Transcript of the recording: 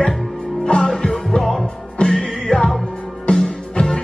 How you brought me out.